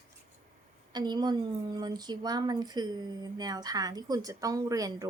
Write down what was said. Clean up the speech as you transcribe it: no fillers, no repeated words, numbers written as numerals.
อันนี้มนคิดว่ามันคือแนวทางที่คุณจะต้องเรียนรู้